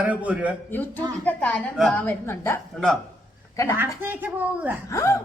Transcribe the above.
യൂട്യൂബിന്റെ താരം ദാ വരുന്നുണ്ട്. കണ്ടോ? കണ്ടോ? വാർത്തയ്ക്ക് പോവുക.